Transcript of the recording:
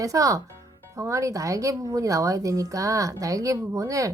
그래서 병아리 날개 부분이 나와야 되니까 날개 부분을